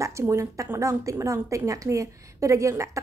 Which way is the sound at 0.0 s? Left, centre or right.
Right.